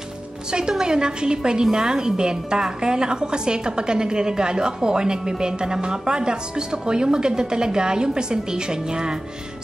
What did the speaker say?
So ito ngayon actually pwede nang ibenta. Kaya lang ako kasi kapag ka nagre-regalo ako or nagbebenta ng mga products, gusto ko yung maganda talaga yung presentation niya.